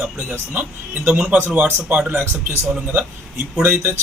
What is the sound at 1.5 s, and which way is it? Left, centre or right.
Speech, right.